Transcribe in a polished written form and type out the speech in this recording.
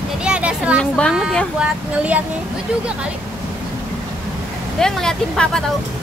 Jadi ada sela-sela banget ya buat ngeliat nih. Gue juga kali. Gue ngeliatin papa tau.